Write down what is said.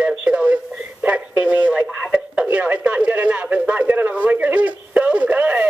She's always texting me like, you know, it's not good enough. It's not good enough. I'm like, you're doing so good.